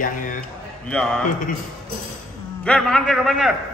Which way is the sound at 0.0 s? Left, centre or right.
Left.